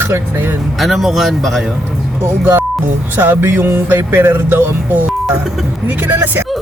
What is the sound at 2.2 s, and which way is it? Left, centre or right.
Speech, right.